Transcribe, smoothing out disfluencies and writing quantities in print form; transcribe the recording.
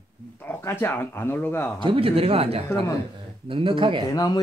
똑같이 안 올라가. 저부터 들어가, 이제. 그러면 넉넉하게. 대나무.